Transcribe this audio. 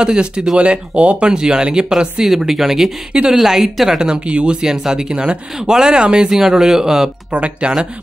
അത് ജസ്റ്റ് ഇതുപോലെ ഓപ്പൺ ചെയ്യുകയാണ് അല്ലെങ്കിൽ പ്രസ് ചെയ്ത് പിടിക്കുകയാണെങ്കിൽ ഇതൊരു ലൈറ്ററായിട്ട് നമുക്ക് യൂസ് ചെയ്യാൻ സാധിക്കുന്നതാണ്. വളരെ അമേസിംഗ് ആയിട്ടുള്ളൊരു പ്രൊഡക്റ്റാണ്.